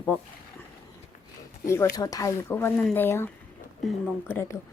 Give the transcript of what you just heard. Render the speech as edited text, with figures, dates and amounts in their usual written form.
뭐 이거 저 다 읽어봤는데요. 뭐 그래도.